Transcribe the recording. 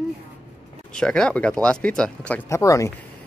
Check it out, we got the last pizza. Looks like it's pepperoni.